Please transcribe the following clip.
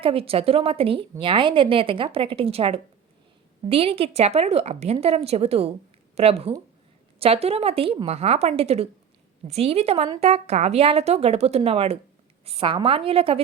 కవి చతురమతిని న్యాయ నిర్ణేతగా ప్రకటించాడు. దీనికి చపలుడు అభ్యంతరం చెబుతూ, ప్రభు, చతురమతి మహాపండితుడు, జీవితమంతా కావ్యాలతో గడుపుతున్నవాడు. సామాన్యుల కవి.